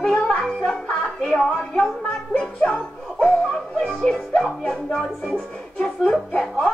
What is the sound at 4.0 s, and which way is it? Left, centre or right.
Music, centre.